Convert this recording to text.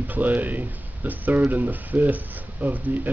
Play the third and the fifth of the